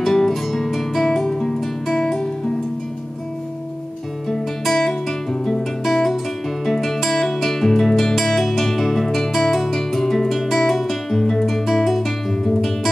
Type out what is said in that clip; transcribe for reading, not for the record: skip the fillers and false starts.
(no speech)